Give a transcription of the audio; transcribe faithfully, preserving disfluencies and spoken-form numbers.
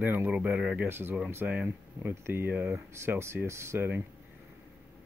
In a little better, I guess is what I'm saying, with the uh, Celsius setting.